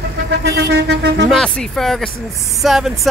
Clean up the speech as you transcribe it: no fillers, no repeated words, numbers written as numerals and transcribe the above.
Massey Ferguson 7.